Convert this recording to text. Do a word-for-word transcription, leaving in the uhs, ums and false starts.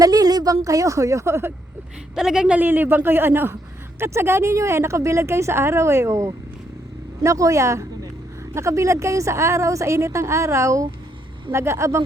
Nalilibang kayo, yun. Talagang nalilibang kayo, ano. Katsaga ninyo eh, nakabilad kayo sa araw eh, oh. No, kuya? Nakabilad kayo sa araw, sa init ng araw. Nag-aabang.